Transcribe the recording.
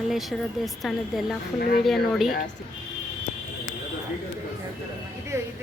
Malleshwara ದೇವಸ್ಥಾನದ್ದೆಲ್ಲ full video ನೋಡಿ.